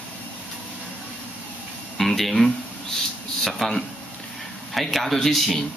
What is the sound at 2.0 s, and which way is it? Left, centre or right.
Speech, centre.